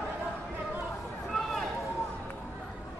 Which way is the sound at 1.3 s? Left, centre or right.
Centre.